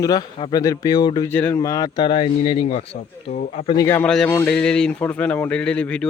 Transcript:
বন্ধুরা, আপনাদের প্রিয় ইউটিউব চ্যানেল মা তারা ইঞ্জিনিয়ারিং ওয়ার্কশপ। তো আপনাদেরকে আমরা যেমন daily daily information এবং daily daily video.